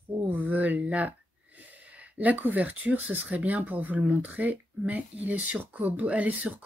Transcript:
Trouve la couverture, ce serait bien pour vous le montrer, mais il est sur Kobo, elle est sur